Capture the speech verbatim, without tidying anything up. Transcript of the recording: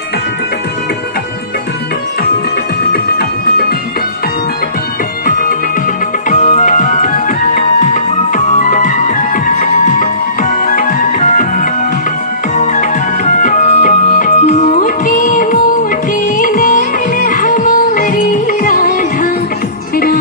मोटे मोटे नैन हमारी राधा।